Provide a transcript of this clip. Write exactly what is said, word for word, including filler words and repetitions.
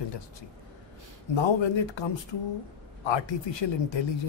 Industry. Now, when it comes to artificial intelligence.